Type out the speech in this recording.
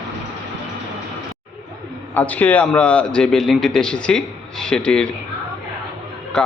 আজকে আমরা যে বিল্ডিংটিতে এসেছি সেটির।